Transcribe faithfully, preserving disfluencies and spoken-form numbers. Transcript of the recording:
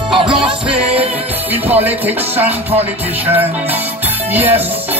I've lost faith in politics and politicians. Yes.